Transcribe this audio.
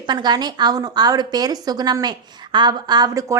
కానీ అవును, ఆవిడ పేరు సుగుణమ్మే. ఆవిడ కూడా.